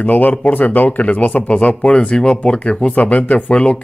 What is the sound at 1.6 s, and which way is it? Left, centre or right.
Speech, left.